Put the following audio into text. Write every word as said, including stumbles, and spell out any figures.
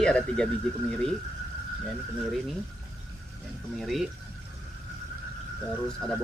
Ada tiga biji kemiri. Ya, ini kemiri nih. Ya, ini kemiri. Terus ada.